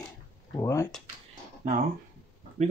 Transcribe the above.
Right now we're